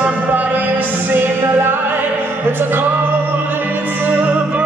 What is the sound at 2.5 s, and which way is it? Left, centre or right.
Music, right.